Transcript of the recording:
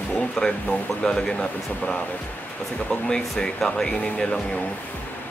Buong thread nung paglalagay natin sa bracket. Kasi kapag maiksi, kakainin niya lang yung